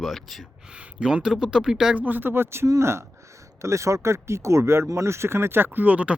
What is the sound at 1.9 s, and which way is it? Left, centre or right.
Speech, right.